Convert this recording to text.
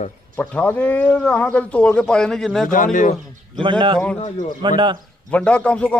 پٹھا تے اساں کدی تول کے پائے نئیں، جنے کھان اوہ، جنے کھان۔ ونڈا؟ ونڈا کم سے کم۔